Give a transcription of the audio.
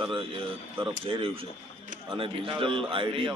તરફ જઈ રહ્યું છે અને ડિજિટલ આઈડી.